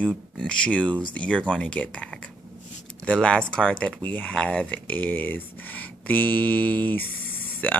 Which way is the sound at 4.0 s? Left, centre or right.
Left.